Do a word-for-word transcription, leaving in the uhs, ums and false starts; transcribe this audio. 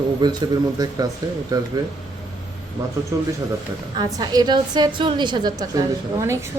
Oval শেপের মধ্যে একটা আছে, এটা আসবে মাত্র চল্লিশ হাজার টাকা। আচ্ছা, এটা হচ্ছে চল্লিশ হাজার টাকা। চল্লিশ হাজার। অনেক।